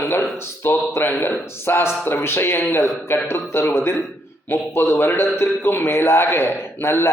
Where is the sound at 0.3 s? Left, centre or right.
Left.